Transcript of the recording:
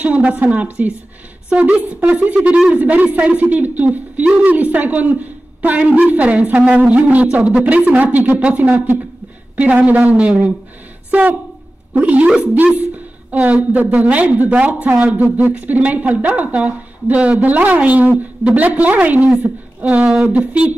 Of the synapses. So this plasticity rule is very sensitive to few millisecond time difference among units of the presynaptic and postsynaptic pyramidal neuron. So we use this, the red dot are the experimental data, the line, the black line is the fit.